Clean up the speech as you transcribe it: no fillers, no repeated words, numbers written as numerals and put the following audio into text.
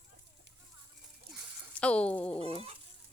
Oo.